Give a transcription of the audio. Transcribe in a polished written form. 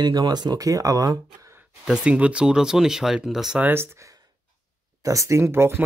Einigermaßen okay, aber das Ding wird so oder so nicht halten. Das heißt, das Ding braucht man.